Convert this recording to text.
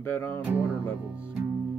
Bet on water levels.